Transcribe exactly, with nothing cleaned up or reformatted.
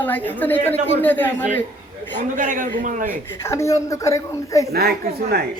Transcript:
লাগে এখানে এখানে কিনে দেয় আমারে। অন্ধকারে ঘুমান লাগে। আমি অন্ধকারে ঘুম যাই। নাই, কিছু নাই।